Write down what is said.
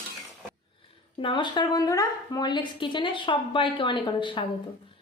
নমস্কার বন্ধুরা, মল্লিক্স কিচেনে সবাইকে অনেক অনেক স্বাগত।